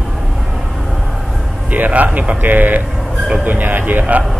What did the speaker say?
JRA ini pakai logonya JRA.